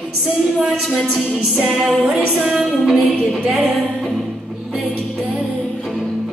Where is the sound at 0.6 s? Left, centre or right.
Centre.